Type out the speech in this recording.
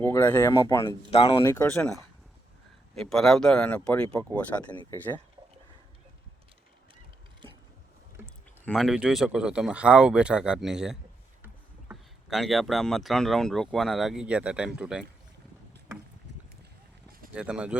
ગોગડા છે એમાં પણ દાણો નીકળશે ને એ ભરાવદાર અને પરિપક્વ સાથે નીકળશે. માંડવી જોઈ શકો છો તમે, હાવ બેઠા કાટની છે, કારણ કે આપણે આમાં 3 રાઉન્ડ રોકવાના લાગી ગયા હતા time to time. જે તમે જોઈ.